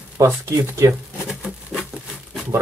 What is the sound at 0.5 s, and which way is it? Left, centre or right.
Speech, right.